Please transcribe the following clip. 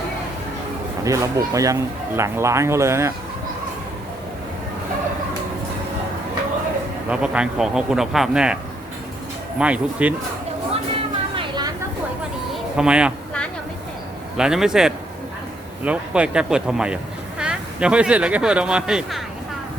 ตอนนี้เราบุกมายังหลังร้านเขาเลยนะเนี่ย รับประกันของเขาคุณภาพแน่ ไม่ทุกชิ้น เดี๋ยวงวดหน้ามาใหม่ร้านจะสวยกว่านี้ ทำไมอ่ะ ร้านยังไม่เสร็จ ร้านยังไม่เสร็จ แล้วเปิดแกเปิดทำไมอ่ะ ฮะ ยังไม่เสร็จแล้วแกเปิดทำไม ขายค่ะ